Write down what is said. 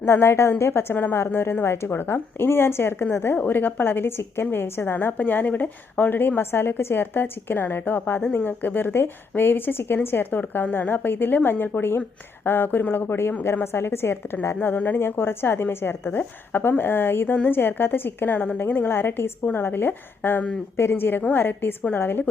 നന്നായിട്ട് അതിന്റെ പച്ചമണം മാറുന്നവരൊന്ന് വഴറ്റി കൊടുക്കാം. ഇനി ഞാൻ ചേർക്കുന്നത് 1 കപ്പ് അളവിൽ ചിക്കൻ വേവിച്ചതാണ്. അപ്പോൾ ഞാനിവിടെ ഓൾറെഡി മസാലയൊക്കെ ചേർത്ത ചിക്കനാണ് കേട്ടോ. അപ്പോൾ അത് നിങ്ങൾക്ക് വെറുതെ വേവിച്ച ചിക്കനും ചേർത്ത് കൊടുക്കാവുന്നതാണ്. അപ്പോൾ ഇതിൽ മഞ്ഞൾപ്പൊടിയും കുരുമുളക് പൊടിയും ഗരം മസാലയൊക്കെ ചേർത്തിട്ടുണ്ടായിരുന്നു. അതുകൊണ്ടാണ് ഞാൻ കുറച്ച് ആദ്യമേ ചേർത്തത്. അപ്പം ഇതൊന്നും ചേർക്കാത്ത ചിക്കനാണെന്നുണ്ടെങ്കിൽ നിങ്ങൾ 1/2 ടീസ്പൂൺ അളവിൽ പെരുംജീരകവും 1/2 ടീസ്പൂൺ അളവിൽ